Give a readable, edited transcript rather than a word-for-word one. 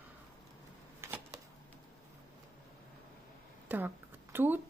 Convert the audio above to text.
Так, тут.